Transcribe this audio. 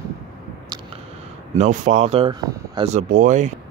No father as a boy.